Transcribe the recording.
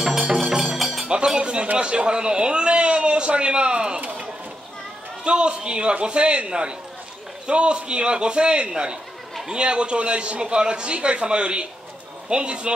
またも続きましてお花の御礼を申し上げます。一スキンは5000円なり、一スキンは5000円なり。宮古町内下河原自治会様より本日の。